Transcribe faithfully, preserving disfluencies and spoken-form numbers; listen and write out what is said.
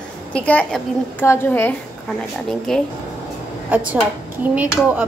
ठीक है। अब इनका जो है खाना डालेंगे। अच्छा, कीमे को अब।